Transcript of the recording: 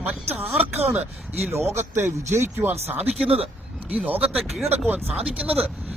മറ്റാർക്കാണ് ഈ ലോകത്തെ വിജയിക്കുവാൻ സാധിക്കുന്നത്? ഈ ലോകത്തെ കീഴടക്കുവാൻ സാധിക്കുന്നത്?